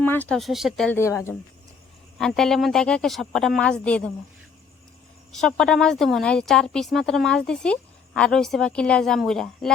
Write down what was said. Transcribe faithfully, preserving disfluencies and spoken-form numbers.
মাছটাও সর্ষের তেল দিয়ে ভাজুম। আর তেলের মধ্যে একে একে সব কটা মাছ দিয়ে দেবো। সব কটা মাছ দেবো না, এই চার পিস মাত্র মাছ দিছি, আর রয়েছে বাকি লেজা মুড়া।